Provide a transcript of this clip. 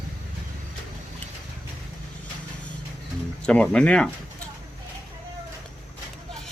จะหมดไหมเนี่ย